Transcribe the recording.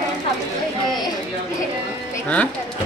हाँ?